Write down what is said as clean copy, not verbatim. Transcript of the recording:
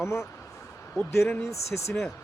Ama o derenin sesine.